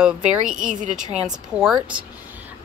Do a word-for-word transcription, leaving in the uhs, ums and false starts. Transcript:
Very easy to transport.